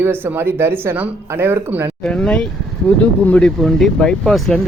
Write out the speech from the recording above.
ஜீவசமாதி தரிசனம். அனைவருக்கும் நன்றி. சென்னை புது கும்மிடிப்பூண்டி பைபாஸ்லேருந்து.